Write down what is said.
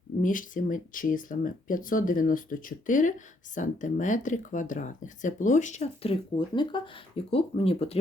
Між цими числами 594 сантиметри квадратних. Це площа трикутника, яку мені потрібно.